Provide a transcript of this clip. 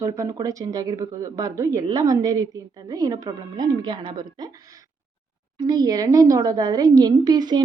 ಸ್ವಲ್ಪನೂ ಕೂಡ ಚೇಂಜ್ ಆಗಿರಬೇಕು ಬಾರ್ದು. ಎಲ್ಲ ಒಂದೇ ರೀತಿ ಅಂತಂದರೆ ಏನೂ ಪ್ರಾಬ್ಲಮ್ ಇಲ್ಲ, ನಿಮಗೆ ಹಣ ಬರುತ್ತೆ. ಇನ್ನು ಎರಡನೇ ನೋಡೋದಾದರೆ NPCI.